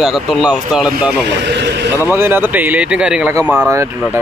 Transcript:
അകത്തുള്ള അവസ്ഥകൾ എന്താണെന്നുള്ളത്. അപ്പോൾ നമുക്ക് ഇതിനകത്ത് ടൈലൈറ്റും കാര്യങ്ങളൊക്കെ മാറാനായിട്ടുണ്ട് കേട്ടോ.